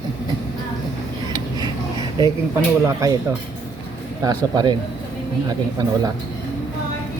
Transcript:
Aking panulak ay ito. Taso pa rin ang aking panulak.